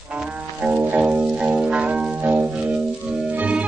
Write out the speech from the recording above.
(no speech)